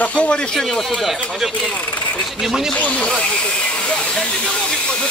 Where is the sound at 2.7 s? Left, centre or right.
Left.